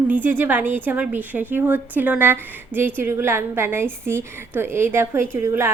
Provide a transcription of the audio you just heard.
নিজে যে বানিয়েছি আমার বিশ্বাসই হচ্ছিল না যে এই চুড়িগুলো আমি বানাইছি। তো এই দেখো এই চুড়িগুলো।